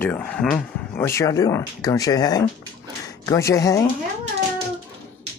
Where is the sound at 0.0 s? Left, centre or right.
Centre.